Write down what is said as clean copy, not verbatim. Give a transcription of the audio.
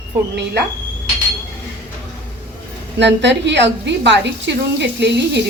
फोडणीला. नंतर ही अगदी बारीक चिरून घेतलेली हिरवी.